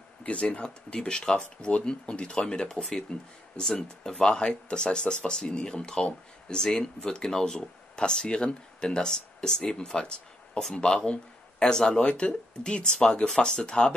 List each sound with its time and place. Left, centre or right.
0.2 s speech: left
12.0 s speech: left
13.3 s speech: centre